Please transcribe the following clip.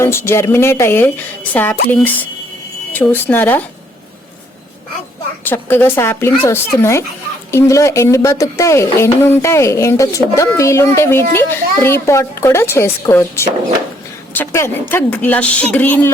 Germinate అయ్యే saplings చూస్తున్నారా? చక్కగా సాప్లింగ్స్ వస్తున్నాయి. ఇందులో ఎన్ని బతుకుతాయి, ఎన్ని ఉంటాయి ఏంటో చూద్దాం. వీలుంటే వీటిని రీపాట్ కూడా చేసుకోవచ్చు. చక్కగా ఎంత లష్ గ్రీన్.